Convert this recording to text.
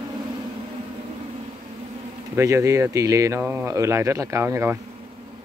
Thì bây giờ thì tỷ lệ nó ở lại rất là cao nha các bạn.